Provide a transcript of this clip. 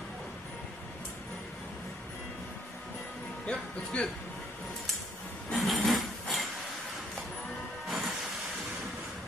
Yep, that's good.